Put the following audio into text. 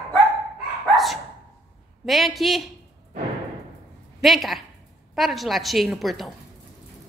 Vem aqui. Vem cá. Para de latir aí no portão.